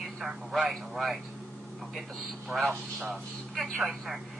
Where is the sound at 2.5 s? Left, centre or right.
Centre.